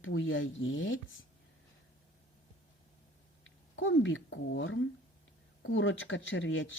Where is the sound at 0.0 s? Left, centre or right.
Left.